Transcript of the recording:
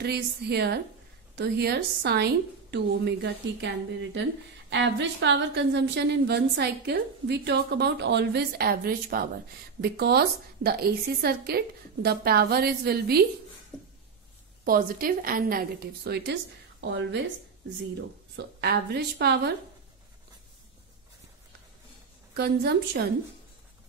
is here. So here sine 2 omega t can be written. Average power consumption in one cycle, we talk about always average power, because the AC circuit, the power is will be positive and negative, so it is always 0. So average power consumption